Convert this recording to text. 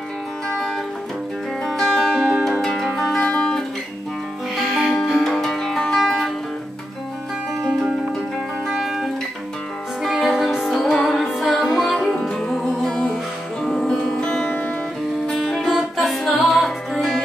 Светом солнца мою душу, будто сладкое.